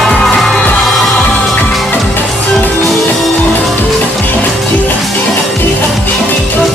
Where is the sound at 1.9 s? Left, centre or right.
Left.